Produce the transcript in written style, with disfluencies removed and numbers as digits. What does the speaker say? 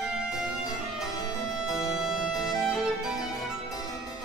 (no speech)